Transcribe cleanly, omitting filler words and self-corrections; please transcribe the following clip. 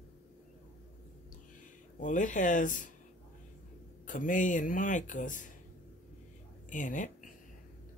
Well, it has chameleon micas in it.